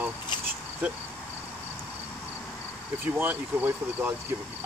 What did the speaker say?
Sit. If you want, you can wait for the dog to give it.